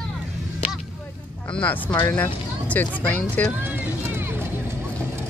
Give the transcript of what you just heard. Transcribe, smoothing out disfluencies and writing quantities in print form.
I'm not smart enough to explain to.